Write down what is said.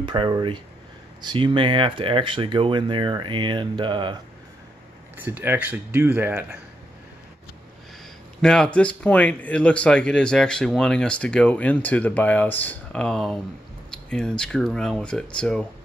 Priority. So you may have to actually go in there and to actually do that. Now at this point, it looks like it is actually wanting us to go into the BIOS and screw around with it. So